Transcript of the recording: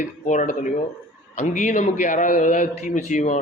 போகிற இடத்துலையோ அங்கேயும் நமக்கு யாராவது ஏதாவது தீமை செய்வாங்க.